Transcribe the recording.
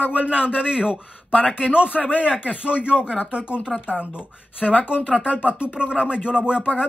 Hernández dijo, para que no se vea que soy yo que la estoy contratando, se va a contratar para tu programa y yo la voy a pagar.